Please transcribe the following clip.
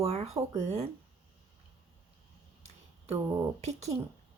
Or 혹은 또 picking.